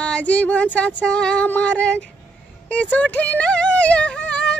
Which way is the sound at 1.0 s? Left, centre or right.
Centre.